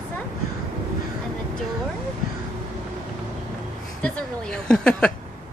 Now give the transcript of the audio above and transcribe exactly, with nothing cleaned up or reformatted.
And the door doesn't really open though.